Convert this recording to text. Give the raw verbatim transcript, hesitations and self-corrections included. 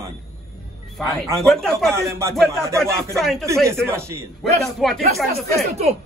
Fine. And well, that's what he's, well, that's what he's trying to say to you. Machine. Well, that's what he's trying to say.